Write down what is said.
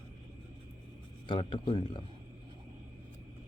কালারটা করে নিলাম।